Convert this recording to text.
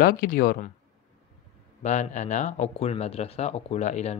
Gidiyorum. Ben أنا، okul مدرسة، okula إلى.